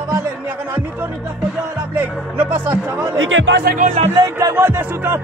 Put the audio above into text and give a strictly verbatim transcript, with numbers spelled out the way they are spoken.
Chavales, ni a ganar mito ni te has follado a la Blake. No pasa, chavales. ¿Y qué pasa con la Blake? Da igual de su.